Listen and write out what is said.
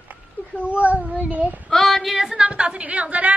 是我的。哦，你的是那么打成那个样子的？